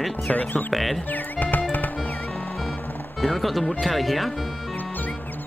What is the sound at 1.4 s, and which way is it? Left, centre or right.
Music, left.